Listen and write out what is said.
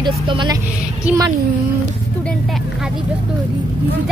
দোস্ত, মানে কিমান ষ্টুডেণ্টে আজি দোস্ত।